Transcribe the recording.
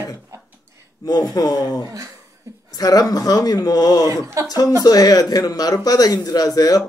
뭐 사람 마음이 뭐 청소해야 되는 마룻바닥인 줄 아세요?